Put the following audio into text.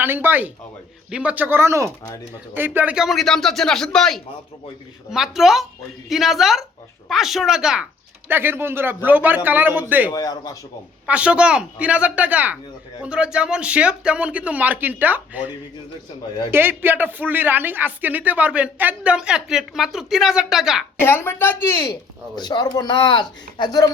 Running ভাই? হ্যাঁ ভাই। ডিম বাচ্চা করানো? হ্যাঁ, ডিম বাচ্চা। এই পেয়ারটা কেমন কি দাম চাচ্ছেন রাশেদ ভাই? মাত্র 3500 টাকা। মাত্র 3500 টাকা। দেখেন বন্ধুরা, ব্লোবার কালারের মধ্যে। ভাই, আরো 500 কম। 500 কম, 3000 টাকা। 3000 টাকা। বন্ধুরা, যেমন শেপ তেমন কিন্তু মার্কিনটা। বডি ফিটনেস দেখছেন ভাই? এই পেয়ারটা ফুললি রানিং, আজকে নিতে পারবেন একদম এক রেট, মাত্র 3000 টাকা। হেলমেট নাকি? হ্যাঁ ভাই। সর্বনাশ, একজোড়া।